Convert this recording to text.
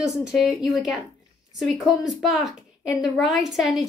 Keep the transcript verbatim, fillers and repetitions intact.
Doesn't hurt you again. So he comes back in the right energy.